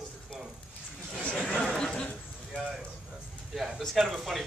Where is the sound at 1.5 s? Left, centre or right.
Centre.